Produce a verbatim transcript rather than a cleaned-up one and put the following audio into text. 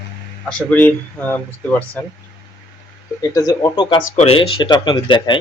আশা করি বুঝতে পারছেন। তো এটা যে অটো কাজ করে সেটা আপনাদের দেখাই।